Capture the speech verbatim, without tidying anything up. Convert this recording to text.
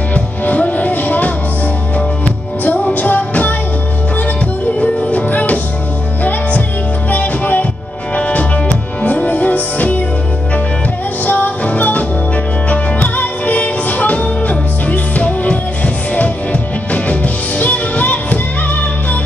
Corner your house, don't drive by it. When I go to the grocery, I take the back way. Let me see you fresh off the boat, eyes big as home runs with so much to say. Spend a lot of time.